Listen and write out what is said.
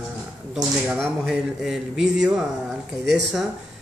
Donde grabamos el vídeo, a Alcaidesa.